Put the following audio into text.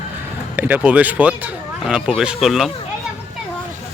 এটা প্রবেশ পথ, আমরা প্রবেশ করলাম।